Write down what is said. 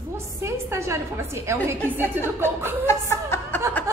Você é estagiário? Eu falava assim, é um requisito do concurso.